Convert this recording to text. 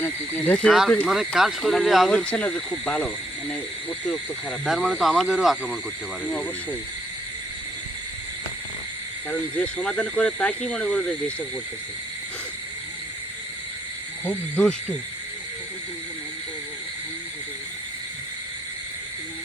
দেখি। মানে কার শরীরে হচ্ছে না যে খুব ভালো, মানে অতিরিক্ত খারাপ। তার মানে তো আমাদেরও আক্রমণ করতে পারে। অবশ্যই, কারণ যে সমাধান করে তাকেই মনে করে যে ডিস্টার্ব করতেছে। খুব দুষ্টু।